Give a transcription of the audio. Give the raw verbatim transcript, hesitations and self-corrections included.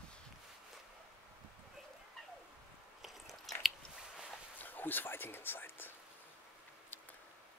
Who is fighting inside?